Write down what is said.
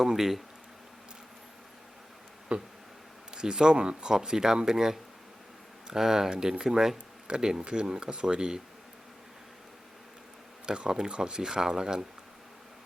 มดี สีส้มขอบสีดำเป็นไง เด่นขึ้นไหม ก็เด่นขึ้นก็สวยดี แต่ขอเป็นขอบสีขาวแล้วกัน